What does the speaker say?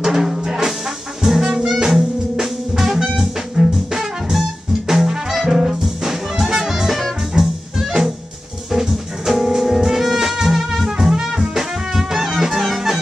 (no speech)